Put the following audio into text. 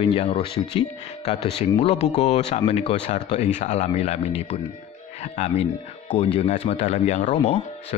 Yang Roh Suci kados sing mula buka sakmenika sarta ing saklami-laminipun. Amin. Kunjung asma dalem Yang Rama.